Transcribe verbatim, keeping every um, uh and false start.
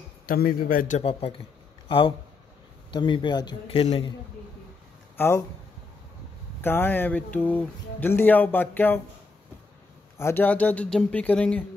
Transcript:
Tummy पे बैठ जा पापा के, आओ टमी पे आ जाओ, खेलेंगे। आओ, कहाँ है बेटू, जल्दी आओ, भाग के आओ, आजा आजा आजा, जंपी करेंगे।